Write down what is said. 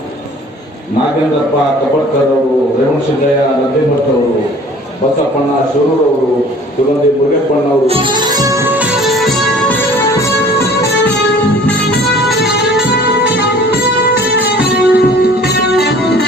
ನಾಗೇಂದ್ರಪ್ಪ ಕಪಟ್ಕರ್ ಅವರು, ರೇವಣಸಿದ್ದಯ್ಯ ನಂದಿಮಠ ಅವರು, ಬಸಪ್ಪಣ್ಣ ಶಿರೂರವರು, ಸುಗಂಧಿ ಮುರುಗಪ್ಪಣ್ಣವರು.